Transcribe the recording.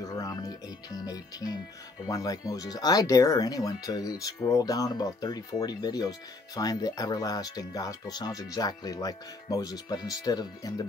Deuteronomy 18:18, one like Moses. I dare anyone to scroll down about 30, 40 videos, find the everlasting gospel. Sounds exactly like Moses, but instead of in the